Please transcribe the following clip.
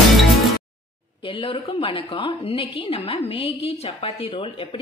எல்லோருக்கும் வணக்கம். இன்னைக்கு நம்ம மேகி சப்பாத்தி ரோல் எப்படி